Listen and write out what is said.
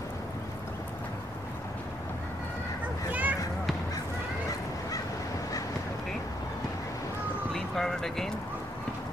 Okay. Lean forward again.